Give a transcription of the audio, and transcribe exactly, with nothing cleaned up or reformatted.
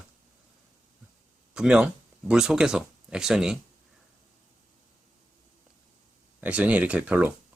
분명 물 속에서 액션이 액션이 이렇게 별로.